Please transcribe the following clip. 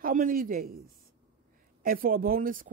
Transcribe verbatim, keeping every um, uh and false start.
How many days? And for a bonus